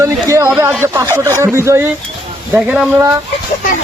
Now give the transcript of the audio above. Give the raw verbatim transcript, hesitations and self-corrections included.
কে হবে আজকে পাঁচশো টাকার বিজয়ী দেখেন আপনারা।